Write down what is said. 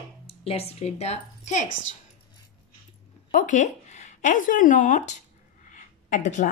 Let's read the text. Okay, as we are not at the class.